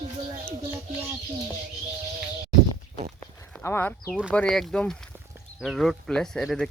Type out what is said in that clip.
আমার ফুফুর বাড়ি একদম রোড প্লেস, এটা।